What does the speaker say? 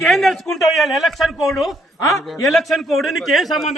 ఏం తెలుసుకుంటావు ఇవాళ election code? Election code నీకేం సంబంధం?